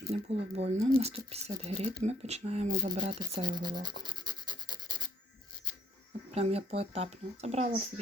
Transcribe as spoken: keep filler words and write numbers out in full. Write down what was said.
Не було больно, на сто п'ятдесят гріт ми починаємо забирати цей уголок. От прям я поетапно забрала собі.